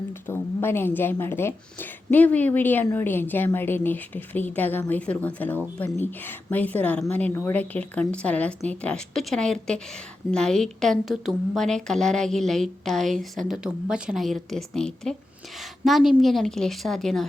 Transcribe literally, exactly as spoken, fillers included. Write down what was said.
ತುಂಬಾ ಎಂಜಾಯ್ ಮಾಡಿದೆ. ನೀವು ಈ ವಿಡಿಯೋ ನೋಡಿ ಎಂಜಾಯ್ ಮಾಡಿ. ನೆಕ್ಸ್ಟ್ ಫ್ರೀ ಇದ್ದಾಗ ಮೈಸೂರಿಗೆ ಒಂದ್ಸಲ ಹೋಗಿ ಬನ್ನಿ. ಮೈಸೂರು ಅರಮನೆ ನೋಡೋಕ್ಕೆ ಕಣ್ಣು ಸಾಲಲ್ಲ ಸ್ನೇಹಿತರೆ, ಅಷ್ಟು ಚೆನ್ನಾಗಿರುತ್ತೆ. ನೈಟ್ ಅಂತೂ ತುಂಬಾ ಕಲರಾಗಿ ಲೈಟ್ ಐಸ್ ಅಂತೂ ತುಂಬ ಚೆನ್ನಾಗಿರುತ್ತೆ ಸ್ನೇಹಿತರೆ. ನಾನು ನಿಮಗೆ ನನಗೆ ಎಷ್ಟು ಸಾಧ್ಯನೋ.